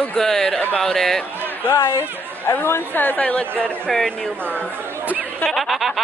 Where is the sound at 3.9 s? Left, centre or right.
Centre.